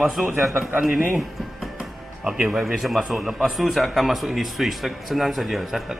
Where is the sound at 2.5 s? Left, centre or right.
Centre.